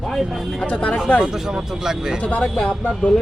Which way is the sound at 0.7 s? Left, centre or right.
Left.